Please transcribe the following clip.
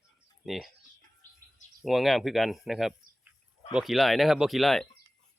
นี่ งัวงามคือกันนะครับ บ่ขี้ไล่นะครับบ่ขี้ไล่